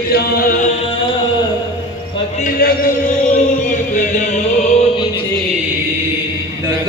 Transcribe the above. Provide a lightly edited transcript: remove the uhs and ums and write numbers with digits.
अति लघु रूप।